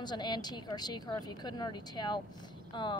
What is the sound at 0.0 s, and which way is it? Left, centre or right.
Speech, centre.